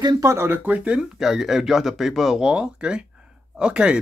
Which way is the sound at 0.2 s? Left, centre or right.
Right.